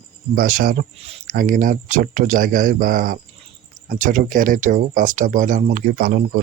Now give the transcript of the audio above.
বাসার আঙ্গিনার ছোট্ট জায়গায় বা ছোট ক্যারেটেও 5টা ব্রয়লার মুরগি পালন।